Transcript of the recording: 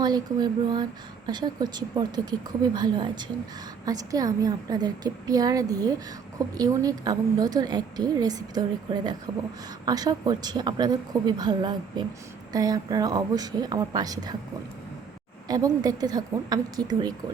আলাইকুম এভরিওয়ান, আশা করছি প্রত্যেকে খুবই ভালো আছেন। আজকে আমি আপনাদেরকে পেয়ারা দিয়ে খুব ইউনিক এবং নতুন একটি রেসিপি তৈরি করে দেখাবো। আশা করছি আপনাদের খুবই ভালো লাগবে, তাই আপনারা অবশ্যই আমার পাশে থাকুন এবং দেখতে থাকুন আমি কি তৈরি করি।